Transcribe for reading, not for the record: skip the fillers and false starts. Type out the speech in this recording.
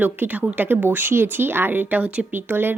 লক্ষ্মী ঠাকুরটাকে বসিয়েছি। আর এটা হচ্ছে পিতলের।